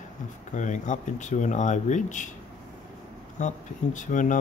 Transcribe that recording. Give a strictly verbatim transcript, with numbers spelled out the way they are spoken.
Going up into an eye ridge, up into another.